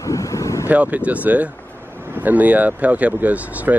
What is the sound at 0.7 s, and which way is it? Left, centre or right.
Speech, centre.